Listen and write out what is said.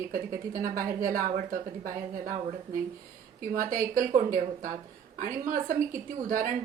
कधी कधी त्यांना बाहेर जायला आवडतं, कधी बाहेर जायला आवडत नाही किंवा त्या एकलकोंडे होतात. आणि मग असं मी किती उदाहरण.